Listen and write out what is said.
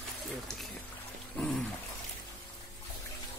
ये देखिए।